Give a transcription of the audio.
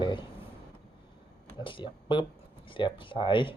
เลย เสียบปุ๊บ เสียบสาย